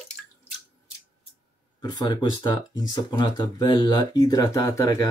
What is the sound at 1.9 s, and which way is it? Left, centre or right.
Speech, centre.